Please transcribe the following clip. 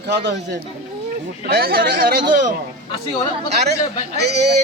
খাওয়া দাওয়া হয়েছে? রাজু, আরে।